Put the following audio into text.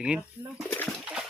Tingin.